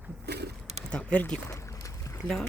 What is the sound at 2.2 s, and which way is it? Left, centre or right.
Speech, centre.